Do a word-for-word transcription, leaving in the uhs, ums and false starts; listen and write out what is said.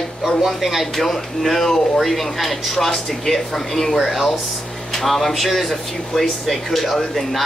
Or one thing I don't know or even kind of trust to get from anywhere else. Um, I'm sure there's a few places I could other than